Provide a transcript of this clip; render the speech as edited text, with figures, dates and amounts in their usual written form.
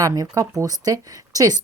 г капусти, чистої.